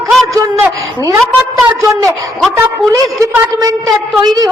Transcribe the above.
জন্য, নিরাপত্তার জন্য গোটা পুলিশ ডিপার্টমেন্টের তৈরি।